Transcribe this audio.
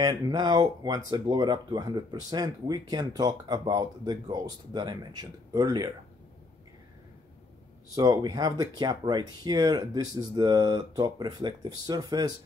And now, once I blow it up to 100%, we can talk about the ghost that I mentioned earlier. So we have the cap right here. This is the top reflective surface.